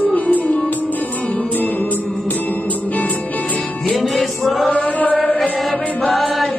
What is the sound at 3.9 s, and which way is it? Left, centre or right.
Music, centre.